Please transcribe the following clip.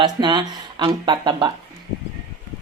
Na ang tataba.